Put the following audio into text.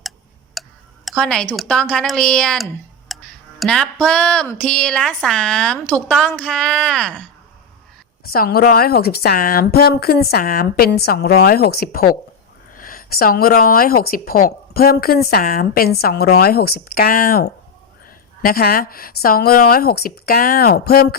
ข้อไหนถูกต้องคะนักเรียน นับเพิ่มทีละ 3 ถูกต้องค่ะ 263 เพิ่มขึ้น 3 เป็น 266 266 เพิ่มขึ้น 3 เป็น 269 นะคะ 269 เพิ่ม